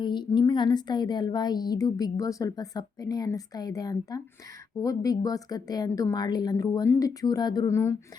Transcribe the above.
ನಿಮಗೆ ಅನ್ನಿಸ್ತಾ ಇದೆ ಅಲ್ವಾ, ಇದು ಬಿಗ್ ಬಾಸ್ ಸ್ವಲ್ಪ ಸಪ್ಪೆನೇ ಅನ್ನಿಸ್ತಾ ಇದೆ ಅಂತ. ಹೋದ ಬಿಗ್ ಬಾಸ್ ಕತೆ ಅಂತೂ ಮಾಡಲಿಲ್ಲ ಅಂದರೂ ಒಂದು ಚೂರಾದ್ರೂ.